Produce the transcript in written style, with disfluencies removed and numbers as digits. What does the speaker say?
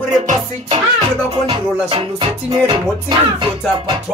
Repasiti toda kondirola zvinhu setine remote flota.